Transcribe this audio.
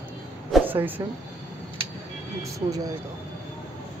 सही से मिक्स हो जाएगा।